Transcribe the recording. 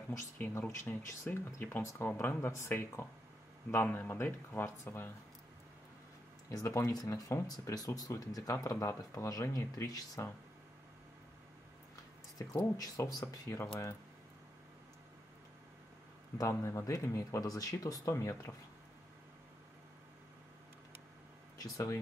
Мужские наручные часы от японского бренда Seiko. Данная модель кварцевая. Из дополнительных функций присутствует индикатор даты в положении 3 часа. Стекло у часов сапфировое. Данная модель имеет водозащиту 100 метров. Часовые